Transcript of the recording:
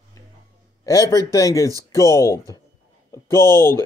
Everything is gold. Gold.